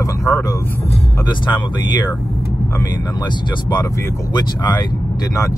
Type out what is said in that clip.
Unheard of at this time of the year. I mean, unless you just bought a vehicle, which I did not.